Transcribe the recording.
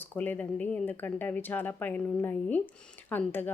కోసుకోలేదండి, ఎందుకంటే అవి చాలా పైన ఉన్నాయి అంతగా.